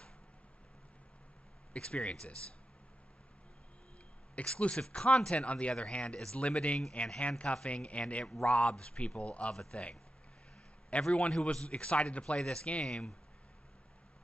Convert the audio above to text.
experiences. Exclusive content, on the other hand, is limiting and handcuffing, and it robs people of a thing. Everyone who was excited to play this game